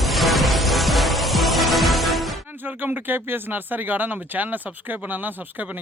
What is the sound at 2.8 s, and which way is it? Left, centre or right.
Speech, right.